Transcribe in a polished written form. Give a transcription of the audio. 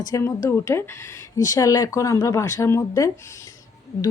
গাছের মধ্যে উঠে ইনশাল্লাহ এখন আমরা বাসার মধ্যে।